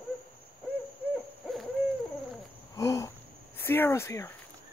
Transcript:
Oh, Sierra's here.